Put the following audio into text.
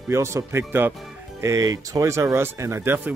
We also picked up a Toys R Us, and I definitely